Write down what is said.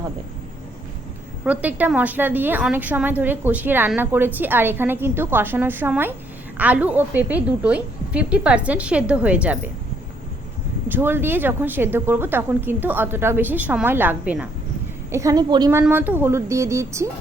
হবে। প্রত্যেকটা মশলা দিয়ে অনেক সময় ধরে কষিয়ে রান্না করেছি, আর এখানে কিন্তু কষানোর সময় আলু ও পেঁপে দুটোই 50% সেদ্ধ হয়ে যাবে। ঝোল দিয়ে যখন সেদ্ধ করব তখন কিন্তু অতটাও বেশি সময় লাগবে না। এখানে পরিমাণ মতো হলুদ দিয়ে দিচ্ছি।